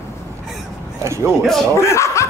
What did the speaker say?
That's yours, dog.